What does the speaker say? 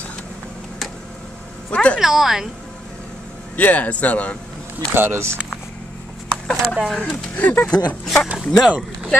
It's not even on. Yeah, it's not on. You caught us. Oh, dang. No.